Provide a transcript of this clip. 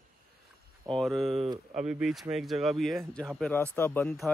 और अभी बीच में एक जगह भी है जहाँ पे रास्ता बंद था।